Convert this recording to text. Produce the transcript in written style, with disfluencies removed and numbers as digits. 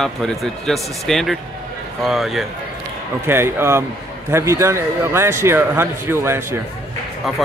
Output? Is it just a standard? Yeah. Okay. Have you done it last year? How did you do last year? I